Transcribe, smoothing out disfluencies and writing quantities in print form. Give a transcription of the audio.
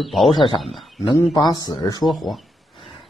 包山山的，能把死人说活。